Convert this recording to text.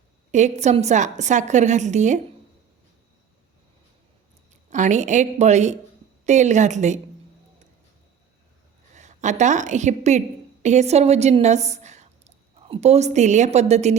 1 चमचा साखर घातली आहे आणि 1 पळी तेल घातले. आता हे पीठ हे सर्व जिन्नस पोचतील या पद्धतीने.